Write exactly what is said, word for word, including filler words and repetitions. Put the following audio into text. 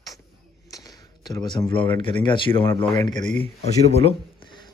चलो बस हम व्लॉग एंड करेंगे। आज शीरो हमारा व्लॉग एंड करेगी। और शीरो बोलो।